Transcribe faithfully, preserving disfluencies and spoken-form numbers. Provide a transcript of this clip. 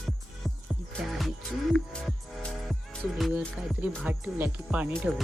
इथे आहे चूल. चुलीवर काहीतरी भात ठेवलाय की पाणी ठेवलंय.